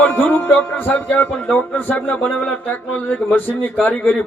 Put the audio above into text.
અડધું રૂપ ડોક્ટર સાહેબ કહેવાય, પણ ડોક્ટર સાહેબના બનાવેલા ટેકનોલોજી મશીનની કારીગરી.